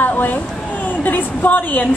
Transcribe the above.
That way, but his body and